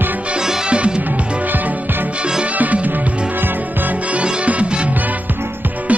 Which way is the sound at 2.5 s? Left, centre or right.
Right.